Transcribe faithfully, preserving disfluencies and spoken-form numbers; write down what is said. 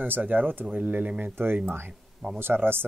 A ensayar otro, el elemento de imagen. Vamos a arrastrar.